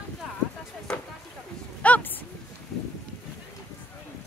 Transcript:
Oops.